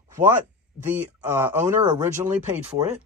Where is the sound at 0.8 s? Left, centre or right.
Centre.